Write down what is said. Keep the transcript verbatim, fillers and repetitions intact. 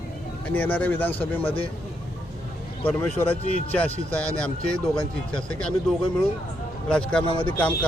आणि येणाऱ्या विधानसभेमध्ये परमेश्वराची इच्छा अशीच आहे आणि आमची दोघांची इच्छा अशी आहे की आम्ही दोघं मिळून राजकारणामध्ये काम.